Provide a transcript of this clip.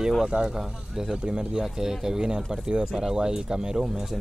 Llevo acá desde el primer día que vine al partido de Paraguay y Camerún, me he